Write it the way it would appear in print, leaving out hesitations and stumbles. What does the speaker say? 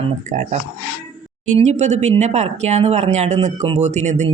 നിൽക്കാം കേട്ടോ. ഇനിയിപ്പോൾ ഇത് പിന്നെ പറിക്കാന്ന് പറഞ്ഞാണ്ട് നിൽക്കുമ്പോത്തിന് ഇത്.